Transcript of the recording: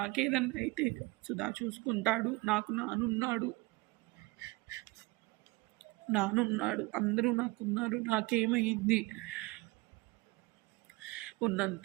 నాకేదన్నా అయితే సుధా చూసుకుంటాడు. నాకు నానున్నాడు, నానున్నాడు, అందరూ నాకున్నారు. నాకేమైంది? ఉన్నంత.